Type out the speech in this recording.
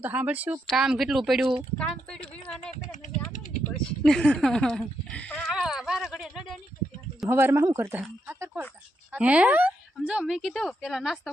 તો સાંભળશું કામ કેટલું પડ્યું? કામ પડ્યું, વીણવા નહીં પડે, નથી આમ નીકળશે. પણ આ વારા ઘડીએ નડે નહીં કરતી. સવારમાં શું કરતા? ખાતર ખોલતા. હે? સમજો, મેં કીધું પેલા નાસ્તો.